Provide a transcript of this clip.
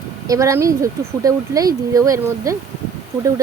এবার আমি একটু ফুটে উঠলেই দিয়ে দেবো এর মধ্যে, ফুটে উঠে।